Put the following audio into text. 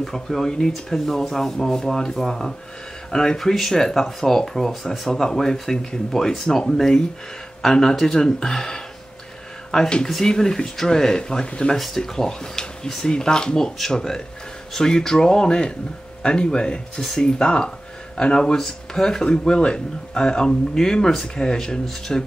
Properly, or you need to pin those out more, blah de blah. And I appreciate that thought process or that way of thinking, but it's not me. And I didn't, I think, because even if it's draped like a domestic cloth, you see that much of it, so you're drawn in anyway to see that. And I was perfectly willing on numerous occasions to